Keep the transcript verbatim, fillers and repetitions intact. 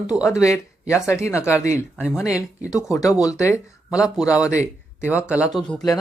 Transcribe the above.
परंतु अद्वैत यासाठी नकार देईल आणि म्हणेल की तू खोटं बोलते, मला पुरावा दे. तेव्हा कला तो झोपल्यानंतर.